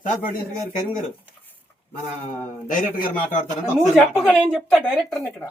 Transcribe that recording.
Sir producer గారు కరీం గారు, మన డైరెక్టర్ గారు మాట్లాడతారంటే. నువ్వు చెప్పక నేను చెప్తా డైరెక్టర్ని ఇక్కడ.